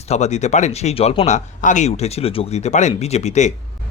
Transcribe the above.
ইস্তফা দিতে পারেন সেই জল্পনা আগেই উঠেছিল, যোগ দিতে পারেন বিজেপিতে।